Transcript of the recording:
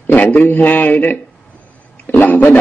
Cái hạng thứ hai đó là phải.